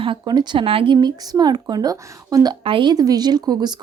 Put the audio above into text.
ಹಾಕ್ಕೊಂಡು ಚೆನ್ನಾಗಿ ಮಿಕ್ಸ್ ಮಾಡಿಕೊಂಡು ಒಂದು 5 ವಿಜಿಲ್.